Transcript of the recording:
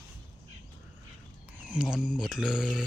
งอนหมดเล